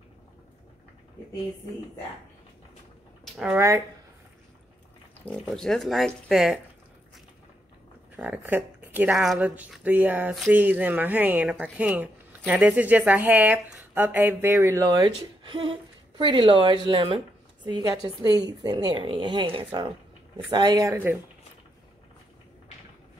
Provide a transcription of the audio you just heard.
Get these seeds out. All right. We'll go just like that. Try to get all of the seeds in my hand if I can. Now this is just a half of a very large, pretty large lemon. So you got your seeds in there in your hand. So that's all you got to do.